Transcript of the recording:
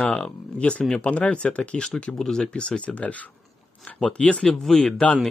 Если мне понравится, я такие штуки буду записывать и дальше. Вот, если вы данный